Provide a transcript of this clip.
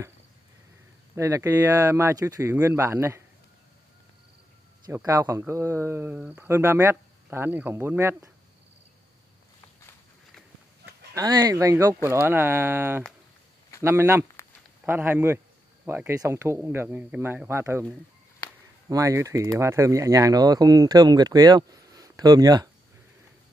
Đây là cây mai chiếu thủy nguyên bản này. Chiều cao khoảng cỡ hơn 3 mét, tán thì khoảng 4 mét. Đấy, vành gốc của nó là 55, thoát 20. Gọi cây song thụ cũng được, cái mai hoa thơm này. Mai chiếu thủy hoa thơm nhẹ nhàng thôi, không thơm nguyệt quế đâu. Thơm nhờ.